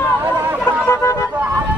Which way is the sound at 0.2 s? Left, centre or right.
Right.